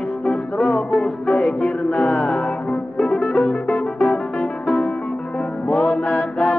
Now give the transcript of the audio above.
Στους δρόμους δεν γυρνά. Μόναχα.